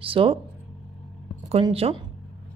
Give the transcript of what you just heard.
So கொஞ்சம்.